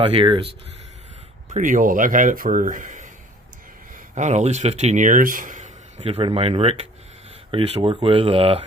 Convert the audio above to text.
Here is pretty old. I've had it for, I don't know, at least 15 years. A good friend of mine, Rick, I used to work with,